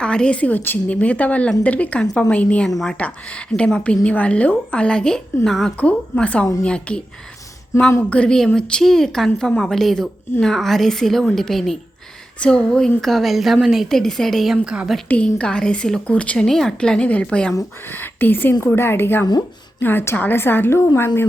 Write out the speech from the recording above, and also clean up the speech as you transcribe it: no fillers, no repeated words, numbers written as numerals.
RAC వచ్చింది. మిగతా వాళ్ళందరివి confirm అయినాయి అనమాట. అంటే మా పిన్ని వాళ్ళు, అలాగే నాకు, మా సౌమ్యకి, మా ముగ్గురివి ఏమొచ్చి కన్ఫర్మ్ అవ్వలేదు, ఆర్ఏసీలో ఉండిపోయినాయి. సో ఇంకా వెళ్దామని అయితే డిసైడ్ అయ్యాం కాబట్టి ఇంకా ఆర్ఏసీలో కూర్చొని అట్లానే వెళ్ళిపోయాము. టీసీని కూడా అడిగాము చాలాసార్లు. మేము.